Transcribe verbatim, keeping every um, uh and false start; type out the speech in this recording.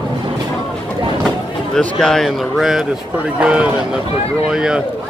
This guy in the red is pretty good, and the Pedroia.